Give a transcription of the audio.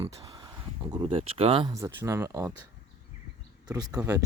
Ogródeczka. Zaczynamy od truskaweczki.